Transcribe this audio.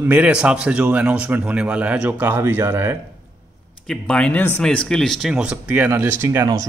मेरे हिसाब से जो अनाउंसमेंट होने वाला है, जो कहा भी जा रहा है कि बाइनेंस में इसकी लिस्टिंग हो सकती है ना, लिस्टिंग का अनाउंसमेंट।